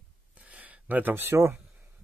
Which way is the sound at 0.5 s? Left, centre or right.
Right.